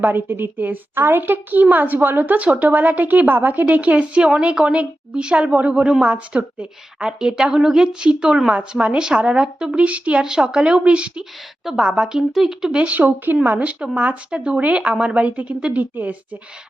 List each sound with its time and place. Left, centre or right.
0.0 s a woman's voice: right
10.2 s a woman's voice: centre
12.7 s a woman's voice: right
13.0 s a woman's voice: right